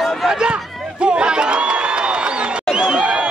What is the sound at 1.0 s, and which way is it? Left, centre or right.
Crowd, right.